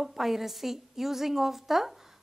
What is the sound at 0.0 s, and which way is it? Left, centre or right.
A woman's voice, centre.